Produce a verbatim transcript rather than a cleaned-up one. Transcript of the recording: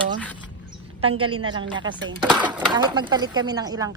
Tanggalin na lang niya kasi kahit magpalit kami ng ilang.